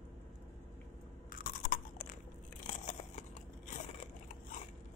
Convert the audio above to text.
(no speech)